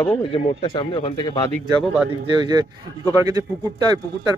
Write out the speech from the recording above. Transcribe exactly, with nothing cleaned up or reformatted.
ওই যে মোড়টা সামনে, ওখান থেকে বাদিক যাবো। বাদিক যে ওই যে ইকো পার্কের যে পুকুরটা, ওই পুকুরটার।